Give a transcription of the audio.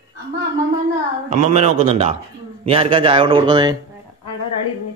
അമ്മമ്മ നോക്കുന്നുണ്ടാ? നീ ആർക്കാ ചായ കൊണ്ട് കൊടുക്കുന്നേ?